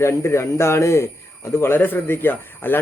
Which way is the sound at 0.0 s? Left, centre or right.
Left.